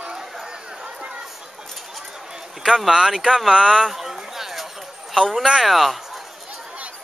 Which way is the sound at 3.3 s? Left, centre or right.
Centre.